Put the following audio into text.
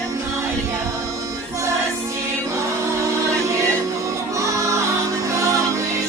Застилает туман.